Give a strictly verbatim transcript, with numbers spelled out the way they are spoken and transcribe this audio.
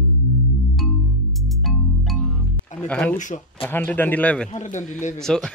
Amekaushwa. one hundred eleven. one hundred eleven. So.